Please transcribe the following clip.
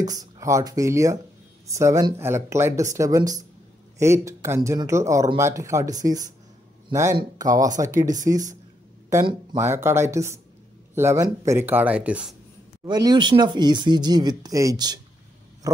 6. Heart failure. 7. Electrolyte disturbance. 8. Congenital or rheumatic heart disease. 9. Kawasaki disease. 10. Myocarditis. 11. Pericarditis. Evolution of ECG with age.